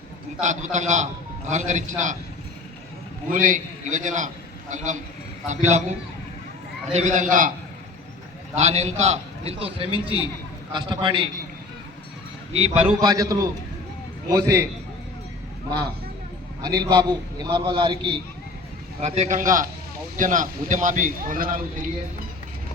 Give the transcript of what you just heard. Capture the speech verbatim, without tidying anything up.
ఇంత అద్భుతంగా అలంకరించిన పూలే యువజన సంఘం సభ్యులకు, అదేవిధంగా దాని వెనుక ఎంతో శ్రమించి కష్టపడి ఈ బరువు బాధ్యతలు మోసే మా అనిల్ బాబు ఎంఆర్ఓ గారికి ప్రత్యేకంగా బహుజన ఉద్యమాభి వందనాలు తెలియజేస్తూ.